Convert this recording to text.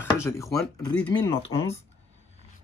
خرج الاخوان Redmi Note 11.